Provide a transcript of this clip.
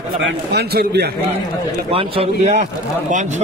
500 રૂપિયા, 500 રૂપિયા, 500.